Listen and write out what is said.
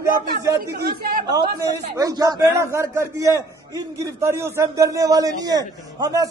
आपने ज्यादती की, आपने इस मुल्क का बेड़ा गर्क कर दिया है। इन गिरफ्तारियों से हम डरने वाले नहीं है। हम।